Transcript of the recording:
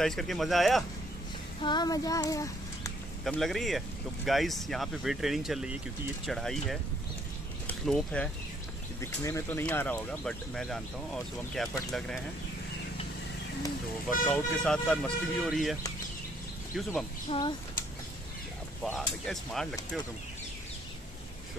Exercise करके मज़ा आया? हाँ मज़ा आया। दम लग रही है? तो गाइस यहाँ पे वेट ट्रेनिंग चल रही है क्योंकि ये चढ़ाई है, स्लोप है, दिखने में तो नहीं आ रहा होगा बट मैं जानता हूँ। और शुभम के एफर्ट लग रहे हैं, तो वर्कआउट के साथ साथ मस्ती भी हो रही है। क्यों शुभम? हाँ। क्या बात है, क्या स्मार्ट लगते हो तुम।